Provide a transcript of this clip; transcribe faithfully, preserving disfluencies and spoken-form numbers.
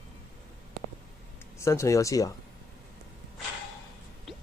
生存游戏啊。